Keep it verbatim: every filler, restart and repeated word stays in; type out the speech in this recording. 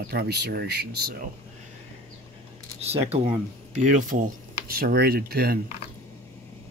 Probably serration. So second one, beautiful serrated pin.